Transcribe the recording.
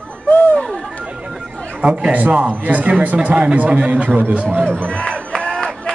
Okay. Song. Just give him some time. He's going to intro this one, everybody.